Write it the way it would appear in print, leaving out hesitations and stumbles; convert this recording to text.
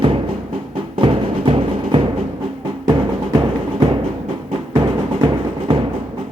(no speech)